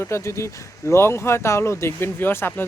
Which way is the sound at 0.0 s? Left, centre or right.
Left.